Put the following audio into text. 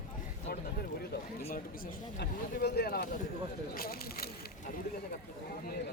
আর রুটি।